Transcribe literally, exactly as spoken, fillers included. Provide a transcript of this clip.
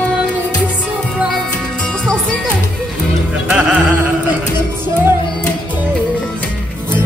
Make you so proud. Ich muss noch singen. Make them turn.